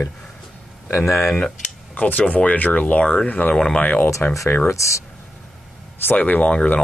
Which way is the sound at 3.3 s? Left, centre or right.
Left.